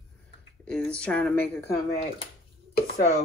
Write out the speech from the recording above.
is trying to make a comeback. So.